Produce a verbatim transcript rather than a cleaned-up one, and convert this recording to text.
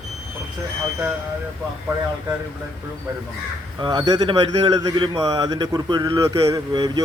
കുറച്ച് ആൾക്കാർ, പഴയ ആൾക്കാർ ഇവിടെ ഇപ്പോഴും വരുന്നുണ്ട്. ആ, അദ്ദേഹത്തിന്റെ മരുന്നുകൾ എന്തെങ്കിലും ആ, അതിന്റെ കുറിപ്പുകളിലൊക്കെ വിജയ.